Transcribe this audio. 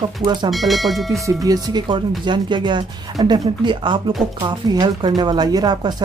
का पूरा sample paper जो कि CBSE के अकॉर्डिंग डिजाइन किया गया है एंड डेफिनेटली आप लोग को काफ़ी हेल्प करने वाला है। ये रहा आपका।